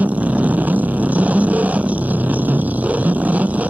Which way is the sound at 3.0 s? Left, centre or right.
Right.